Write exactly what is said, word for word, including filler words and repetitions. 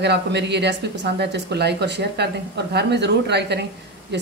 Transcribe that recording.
अगर आपको मेरी ये रेसिपी पसंद है तो इसको लाइक और शेयर कर दें और घर में ज़रूर ट्राई करें। ये।